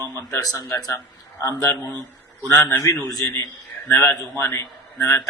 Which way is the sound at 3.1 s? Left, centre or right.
Left.